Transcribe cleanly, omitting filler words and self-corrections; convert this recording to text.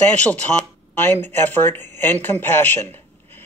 Substantial time, effort, and compassion.